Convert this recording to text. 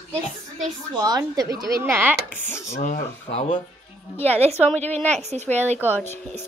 This one that we're doing next. Oh, that's sour. Yeah, this one we're doing next is really good. It's